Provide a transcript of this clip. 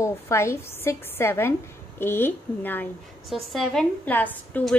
4, 5, 6, 7, 8, 9. So 7 plus 2 will